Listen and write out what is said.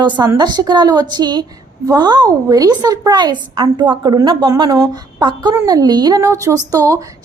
సందర్శకురాలు వచ్చి wow, very surprise అంటూ అక్కడున్న బొమ్మను పక్కనున్న లీలను చూస్తూ.